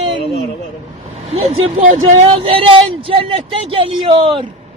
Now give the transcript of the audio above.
Necip Hoca'ya veren cennete geliyor.